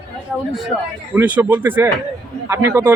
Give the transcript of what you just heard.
1900 বলতেছে। আপনি কত?